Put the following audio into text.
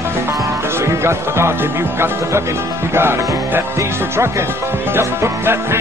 So you got to dodge him, you got to duck him, you gotta keep that diesel trucking. Just put that hand.